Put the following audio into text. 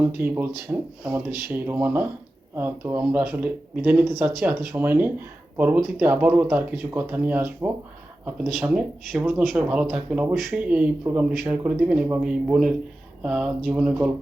বলছেন আমাদের সেই রোমানা। তো আমরা আসলে বিদায় নিতে চাচ্ছি, হাতে সময় নেই। পরবর্তীতে আবারও তার কিছু কথা নিয়ে আসবো আপনাদের সামনে। সে পর্যন্ত সবাই ভালো থাকবেন। অবশ্যই এই প্রোগ্রামটি শেয়ার করে দিবেন এবং এই বোনের জীবনের গল্প।